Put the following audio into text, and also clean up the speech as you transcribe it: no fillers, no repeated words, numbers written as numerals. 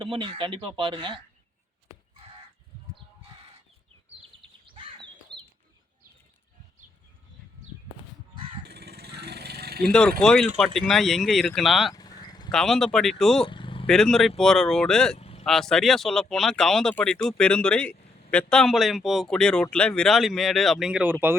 நீங்கள் கண்டிப்பாக பாருங்கள். இந்த ஒரு கோவில் பார்த்திங்கன்னா எங்கே இருக்குன்னா, கவுந்தப்பாடி டு பெருந்துறை போகிற ரோடு. சரியாக சொல்லப்போனால் கவுந்தப்பாடி டு பெருந்துறை பெத்தாம்பாளையம் போகக்கூடிய ரோட்டில் விராலிமேடு அப்படிங்கிற ஒரு பகுதி.